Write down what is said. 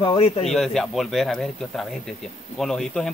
Favorito. Y yo decía, volver a verte otra vez, decía, con los ojitos.